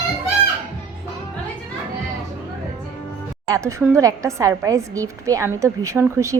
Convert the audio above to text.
এত সুন্দর একটা সারপ্রাইজ গিফট পেয়ে আমি তো ভীষণ খুশি।